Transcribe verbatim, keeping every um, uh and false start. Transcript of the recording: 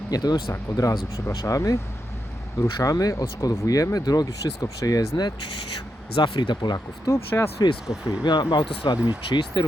Nie, to już tak, od razu przepraszamy, ruszamy, odszkodowujemy, drogi wszystko przejezdne, za free dla Polaków. Tu przejazd wszystko free. Ma autostrady mieć czyste.